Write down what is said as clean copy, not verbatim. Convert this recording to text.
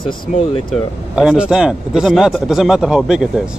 It's a small letter. I understand. It doesn't matter. It doesn't matter how big it is.